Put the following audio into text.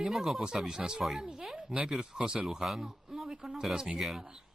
Nie mogą postawić na swoim. Najpierw José Lujan, teraz Miguel.